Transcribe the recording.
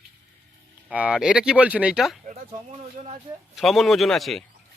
আর এটা কি বলছেন এইটা? এটা 6 মণ ওজন আছে। 6 মণ ওজন আছে।